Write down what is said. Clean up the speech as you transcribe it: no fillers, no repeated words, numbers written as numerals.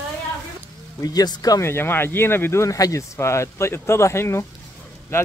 We just come يا جماعة، جينا بدون حجز، فاتضح انه.